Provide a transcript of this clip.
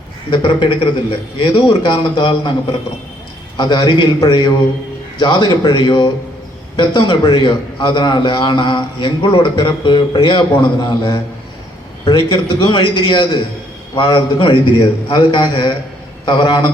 இந்த பிறப்பு எடுக்கிறது இல்லை. ஏதோ ஒரு காரணத்தால் நாங்கள் பிறக்கிறோம். அது அறிவியல் பிழையோ, ஜாதக பிழையோ, பெத்தவங்க பிழையோ, அதனால். ஆனால் எங்களோட பிறப்பு பிழையாக போனதுனால பிழைக்கிறதுக்கும் வழி தெரியாது, வாழறதுக்கும் வழி தெரியாது. அதுக்காக தவறான.